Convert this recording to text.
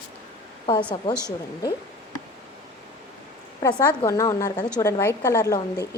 Suppose చూడండి, ప్రసాద్ గొన్నా ఉన్నారు కదా, చూడండి వైట్ కలర్లో ఉంది.